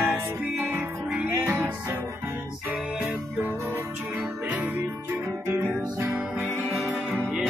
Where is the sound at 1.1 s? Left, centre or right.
Right.